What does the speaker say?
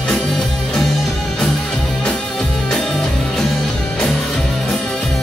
(no speech)